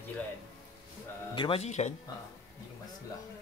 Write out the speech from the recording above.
Jiran. Pergi rumah jiran? Ha, di rumah sebelah.